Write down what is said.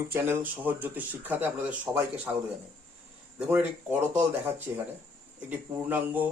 Channel সহজ জ্যোতিষ শিক্ষাতে আপনাদের সবাইকে স্বাগত জানাই। দেখুন, একটি করতল দেখাচ্ছি এখানে, একটি পূর্ণাঙ্গ।